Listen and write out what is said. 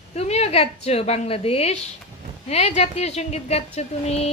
তুমিও গাচ্ছ বাংলাদেশ, হ্যাঁ, জাতীয় সঙ্গীত গাচ্ছ তুমি।